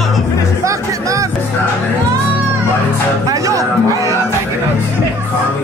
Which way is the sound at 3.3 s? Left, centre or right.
Right.